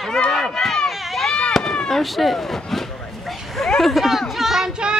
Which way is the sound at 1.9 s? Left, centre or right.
Centre.